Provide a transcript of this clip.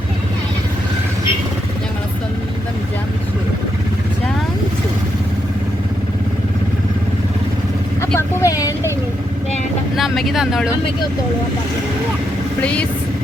ഞങ്ങളെ സ്വന്തം ജാമിച്ചു ജാമിച്ചു. അപ്പൊ വേണ്ട, ഇനി വേണ്ട. എന്നാ അമ്മയ്ക്ക് തന്നോളൂ. അമ്മയ്ക്ക് ഒത്തോളൂ. പ്ലീസ്.